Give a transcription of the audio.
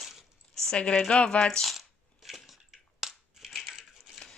Segregować.